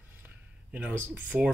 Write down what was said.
You know, 4